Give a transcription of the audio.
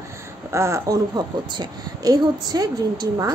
অনুভব হচ্ছে। এই হচ্ছে green tea mask.